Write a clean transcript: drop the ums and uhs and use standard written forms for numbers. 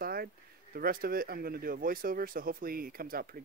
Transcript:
The rest of it, I'm going to do a voiceover, so hopefully it comes out pretty